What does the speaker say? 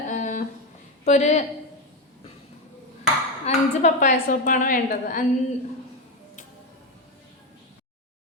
ഇപ്പോൾ ഒരു 5 പപ്പായ സോപ്പാണ് വേണ്ടത്.